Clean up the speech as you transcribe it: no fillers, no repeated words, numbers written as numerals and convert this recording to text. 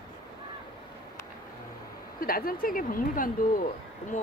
그 나전칠기 박물관도 뭐.